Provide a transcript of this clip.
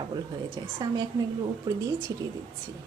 Double হয়ে যায়। So আমি এখন এগুলো উপরে দিয়ে ছিটিয়ে দিচ্ছি।